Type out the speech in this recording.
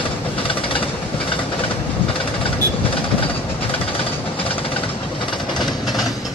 (no speech)